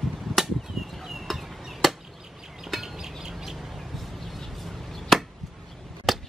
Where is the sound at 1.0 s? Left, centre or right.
Centre.